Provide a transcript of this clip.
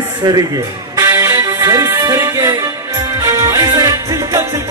ᱥᱟᱹᱨᱤᱜᱮ᱾ ᱥᱟᱹᱨᱤ ᱥᱟᱹᱨᱤᱜᱮ, ᱥᱟᱹᱨᱤ ᱥᱟᱹᱨᱤ ᱪᱤᱞᱠᱟᱹᱣ ᱪᱤᱞᱠᱟᱹᱣ᱾